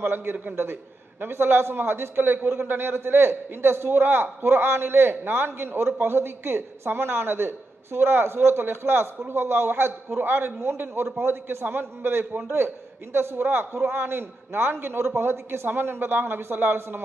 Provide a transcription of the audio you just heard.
வழங்கி இருக்கின்றது. நபி ஸல்லல்லாஹு அலைஹி வஸல்லம் ஹதீஸ்களை கூறுகின்ற நேரத்திலே இந்த சூரா குர்ஆனிலே நான்கின் ஒரு பகுதிக்கு சமனானது. சூரத்துல் இஹ்லாஸ் குல் ஹுவல்லாஹு அஹத் குர்ஆனின் மூன்றின் ஒரு பகுதிக்கு சமன் என்பதை போன்று இந்த சூரா குர்ஆனின் நான்கின் ஒரு பகுதிக்கு சமன் என்பதாக நபி ஸல்லல்லாஹு அலைஹி வஸல்லம்.